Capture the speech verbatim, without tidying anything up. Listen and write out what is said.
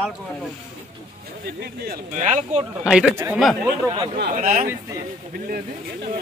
ఇటు వచ్చి అమ్మా.